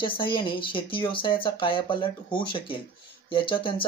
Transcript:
साहाय्याने शेती व्यवसायाचा कायापालट होऊ शकेल याच्यावर त्यांचा.